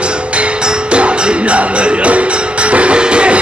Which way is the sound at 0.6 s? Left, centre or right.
Right.